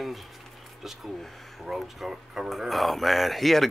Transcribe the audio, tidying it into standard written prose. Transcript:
Just cool. Rogues covered her. Oh man, he had a